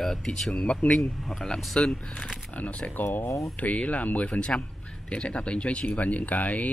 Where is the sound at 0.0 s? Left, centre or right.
Centre.